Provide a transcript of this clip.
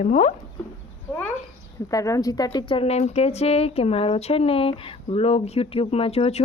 એમ હો. તાર રંજીતા ટીચરને એમ કહે છે કે મારો છે ને વ્લોગ યુટ્યુબમાં જોજો.